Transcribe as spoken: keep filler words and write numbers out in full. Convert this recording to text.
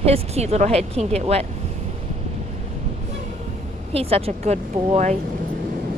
His cute little head can get wet. He's such a good boy.